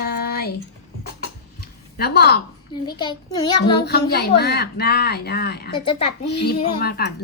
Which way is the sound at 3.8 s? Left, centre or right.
Left.